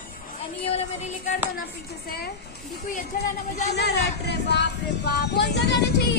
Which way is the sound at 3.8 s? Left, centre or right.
Left.